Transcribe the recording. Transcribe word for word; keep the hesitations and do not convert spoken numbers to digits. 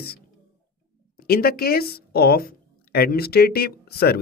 In the case of administrative service.